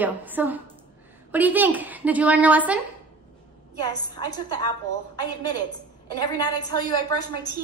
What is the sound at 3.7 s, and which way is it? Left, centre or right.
Speech, centre.